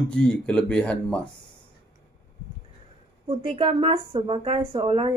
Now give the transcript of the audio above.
Puji kelebihan Mas. Putikah Mas sebagai seorang.